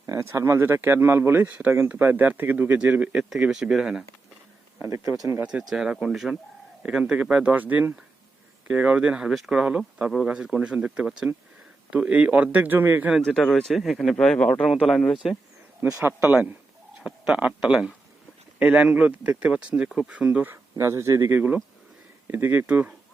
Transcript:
ছাটমাল যেটা ক্যাটমাল বলি, সেটা কিন্তু প্রায় 1.5 থেকে 2 কেজির এর থেকে বেশি বের হয় না। আর দেখতে পাচ্ছেন গাছের চেহারা কন্ডিশন। এখান থেকে প্রায় 10 দিন কি 11 দিন হারভেস্ট করা হলো, তারপর গাছের কন্ডিশন দেখতে পাচ্ছেন। তো এই অর্ধেক জমি এখানে যেটা রয়েছে, এখানে প্রায় 12টার মতো লাইন রয়েছে, কিন্তু 7টা লাইন, 7টা 8টা লাইন। এই লাইনগুলো দেখতে পাচ্ছেন যে খুব সুন্দর গাছ হয়েছে এদিকেগুলো। এদিকে একটু।